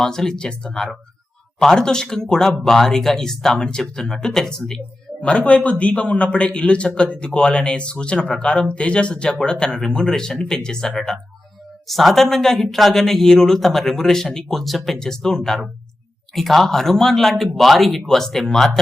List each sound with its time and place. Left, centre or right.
0.0 s speech: centre
5.2 s a man's voice: left